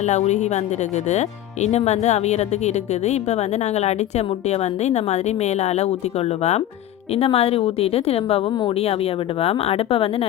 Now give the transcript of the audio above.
நல்லா உருகி வந்திருக்குது. இன்னும் வந்து அவியறதுக்கு இருக்குது. இப்போ வந்து நாங்கள் அடித்த முட்டையை வந்து இந்த மாதிரி மேலால் ஊற்றி கொள்ளுவோம். இந்த மாதிரி ஊற்றிட்டு திரும்பவும் மூடி அவிய விடுவோம். அடுப்பை வந்து